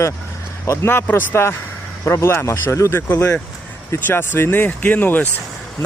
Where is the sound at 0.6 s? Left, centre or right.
Left.